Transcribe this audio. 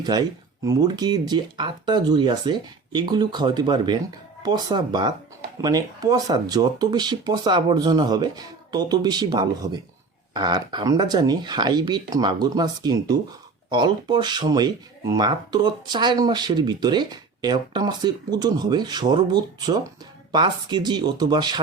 খায়, মুরগির যে আত্মা জুড়ি আছে এগুলো খাওয়াতে পারবেন। পচা ভাত, মানে পচা, যত বেশি পচা আবর্জনা হবে তত বেশি ভালো হবে। আর আমরা জানি হাইব্রিড মাগুর মাছ কিন্তু অল্প সময়ে মাত্র 4 মাসের ভিতরে একটা মাছের ওজন হবে সর্বোচ্চ 5 কেজি অথবা।